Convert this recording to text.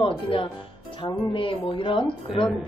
그냥 장례 뭐 이런 그런.